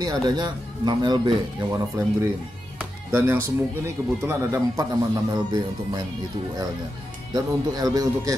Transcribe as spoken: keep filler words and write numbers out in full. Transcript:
Ini adanya enam L B yang warna flame green. Dan yang smoke ini kebetulan ada empat sama enam L B untuk main itu U L-nya. Dan untuk L B untuk